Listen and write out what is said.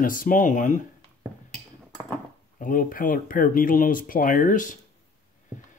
A small one, a little pair of needle nose pliers.